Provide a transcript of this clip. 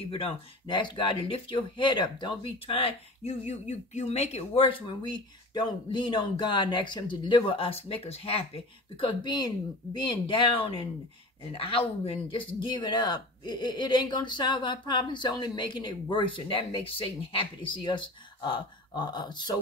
Keep it on. And ask God to lift your head up. Don't be trying. You make it worse when we don't lean on God and ask him to deliver us, make us happy. Because being down and out and just giving up, it ain't going to solve our problems. It's only making it worse. And that makes Satan happy to see us so